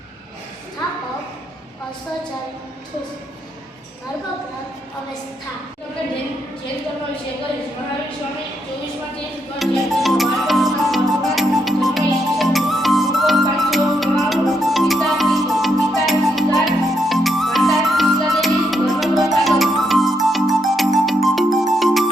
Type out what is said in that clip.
સ્થાપક અસજરથુસ્ત્ર. ધર્મગ્રંથ અવેસ્તા. તમને જૈન ધર્મ વિશે કહીશ. મહાવીર સ્વામી 24મા તીર્થંકર જૈન ધર્મ. બાળપણનું નામ વર્ધમાન. જન્મ ઈસવીસન પૂર્વ 599. પિતા સિદ્ધાર્થ, માતા શીતલાદેવી. ધર્મગ્રંથ આગમ.